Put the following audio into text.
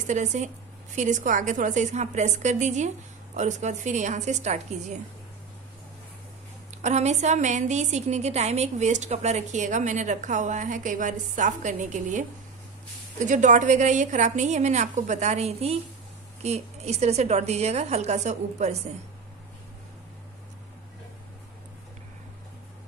तरह से फिर इसको आगे थोड़ा सा यहाँ प्रेस कर दीजिए और उसके बाद फिर यहाँ से स्टार्ट कीजिए। और हमेशा मेहंदी सीखने के टाइम एक वेस्ट कपड़ा रखिएगा, मैंने रखा हुआ है कई बार साफ करने के लिए। तो जो डॉट वगैरह ये ख़राब नहीं है, मैंने आपको बता रही थी कि इस तरह से डॉट दीजिएगा हल्का सा ऊपर से।